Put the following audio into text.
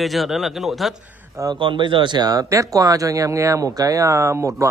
Chưa? Đấy là cái nội thất. Còn bây giờ sẽ test qua cho anh em nghe một đoạn.